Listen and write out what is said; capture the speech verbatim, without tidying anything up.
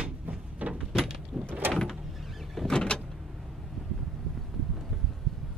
(no speech)